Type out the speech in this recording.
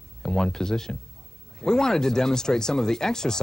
In one position. We wanted to demonstrate some of the exercises.